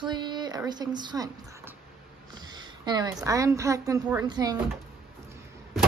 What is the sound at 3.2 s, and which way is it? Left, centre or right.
Speech, centre.